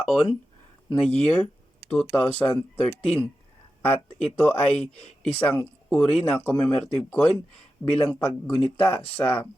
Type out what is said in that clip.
Taon na year 2013. At ito ay isang uri ng commemorative coin bilang paggunita sa